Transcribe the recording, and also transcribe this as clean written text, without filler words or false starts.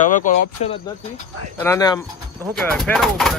હવે કોઈ ઓપ્શન જ નથી અને આને આમ શું કહેવાય, ફેરવવું પડે.